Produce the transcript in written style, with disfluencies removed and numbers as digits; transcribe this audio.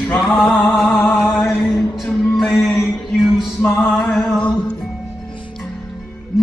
Try to make you smile.